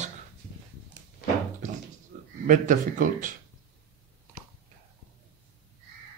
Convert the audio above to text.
It's a bit difficult.